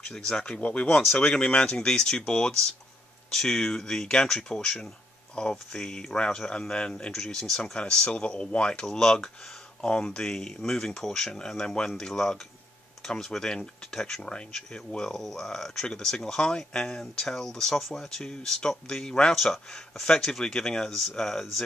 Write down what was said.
Which is exactly what we want. So we're going to be mounting these two boards to the gantry portion of the router and then introducing some kind of silver or white lug on the moving portion, and then when the lug comes within detection range, it will trigger the signal high and tell the software to stop the router, effectively giving us